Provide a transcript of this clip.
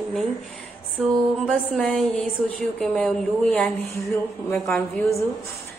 नहीं। सो बस मैं यही सोच रही हूँ कि मैं लूँ या नहीं लूँ, मैं कंफ्यूज हूँ।